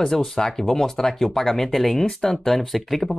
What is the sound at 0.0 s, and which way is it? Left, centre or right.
Speech, centre.